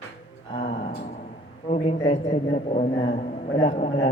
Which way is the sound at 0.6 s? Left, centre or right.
Left.